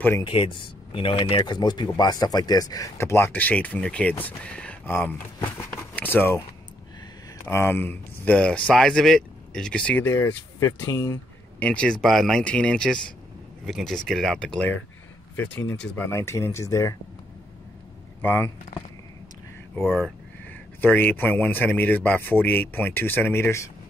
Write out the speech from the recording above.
putting kids, you know, in there, because most people buy stuff like this to block the shade from their kids. The size of it, as you can see there, is 15 inches by 19 inches. If we can just get it out the glare. 15 inches by 19 inches there. Bong. Or 38.1 centimeters by 48.2 centimeters.